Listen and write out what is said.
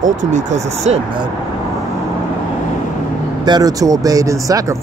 Ultimately because of sin, man. Better to obey than sacrifice.